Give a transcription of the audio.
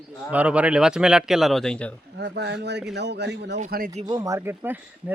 બરોબર, એટલે વચ में લટકેલા રહો જઈ. हाँ, पण इन वारे की नवो गरीब नवो खणी अची मार्केट में।